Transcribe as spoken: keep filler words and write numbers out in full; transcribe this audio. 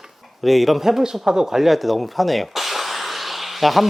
그리고 이런 패브릭 소파도 관리할 때 너무 편해요. 그냥 한